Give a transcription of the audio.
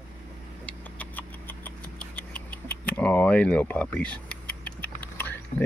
Oh, hey, little puppies.